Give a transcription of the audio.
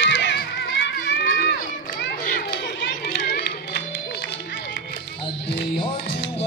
A day or two.